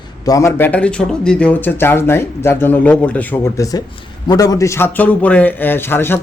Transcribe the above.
তো আমার ব্যাটারি ছোট, দ্বিতীয় হচ্ছে চার্জ নাই, যার জন্য low voltage show করতেছে। মোটামুটি 700-র উপরে, 750।